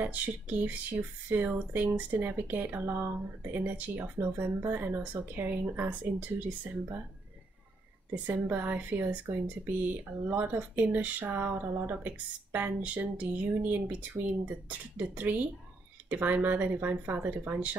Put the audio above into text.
That should give you few things to navigate along the energy of November and also carrying us into December. December, I feel, is going to be a lot of inner child, a lot of expansion, the union between the three, Divine Mother, Divine Father, Divine Child.